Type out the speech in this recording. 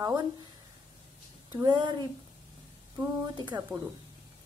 Tahun 2030.